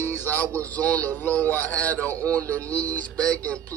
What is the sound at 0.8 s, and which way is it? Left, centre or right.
Speech, left.